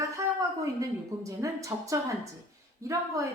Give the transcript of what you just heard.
사용하고 있는 요금제는 적절한지 이런 거에.